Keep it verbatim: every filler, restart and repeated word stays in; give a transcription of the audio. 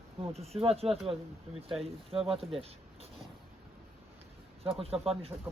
Ну, то сюди, сюди, сюди, тобі та, сюди багато ближче. Сюди хоч капарніше.